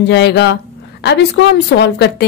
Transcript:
जाएगा। अब इसको हम सॉल्व करते।